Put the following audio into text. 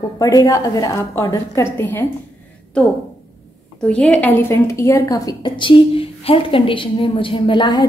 पड़ेगा अगर आप ऑर्डर करते हैं तो। ये एलिफेंट ईयर काफ़ी अच्छी हेल्थ कंडीशन में मुझे मिला है।